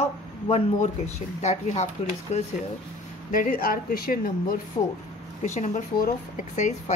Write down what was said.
One more question that we have to discuss here, that is our question number 4. Question number 4 of exercise.